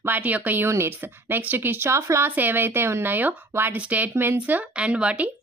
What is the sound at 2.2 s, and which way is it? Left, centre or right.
Speech, right.